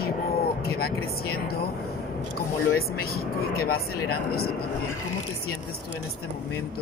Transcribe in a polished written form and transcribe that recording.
Que va creciendo como lo es México y que va acelerándose también. ¿Cómo te sientes tú en este momento?